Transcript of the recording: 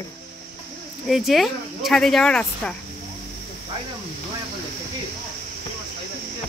এই যে ছাদে যাওয়ার রাস্তা।